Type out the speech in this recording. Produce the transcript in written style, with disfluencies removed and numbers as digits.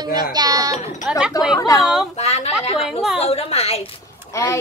Tác quyền phải không? Ba nó là luật sư đó mày. Ê.